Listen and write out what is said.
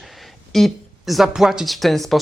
i zapłacić w ten sposób.